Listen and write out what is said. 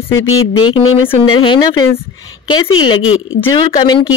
Recipe देखने में सुंदर है ना फ्रेंड्स, कैसी लगी जरूर कमेंट।